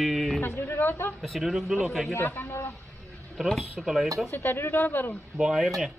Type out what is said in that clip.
Kasih duduk dulu tuh. Kasih duduk dulu kayak gitu. Terus setelah itu? Sudah duduk dulu baru. Buang airnya.